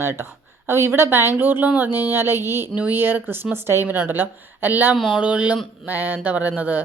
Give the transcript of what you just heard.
കേട്ടോ. അപ്പോൾ ഇവിടെ ബാംഗ്ലൂരിലെന്ന് പറഞ്ഞു കഴിഞ്ഞാൽ ഈ ന്യൂ ഇയർ ക്രിസ്മസ് ടൈമിലുണ്ടല്ലോ എല്ലാ മോളുകളിലും എന്താ പറയുന്നത്.